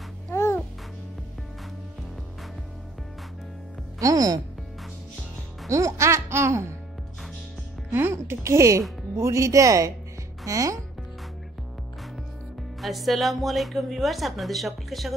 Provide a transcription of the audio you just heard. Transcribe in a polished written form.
কে বুড়ি দেয়? হ্যাঁ, আসসালামু আলাইকুম ভিউয়ার্স, আপনাদের সকলকে স্বাগত।